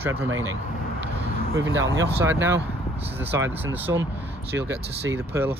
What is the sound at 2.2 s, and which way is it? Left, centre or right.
Speech, centre.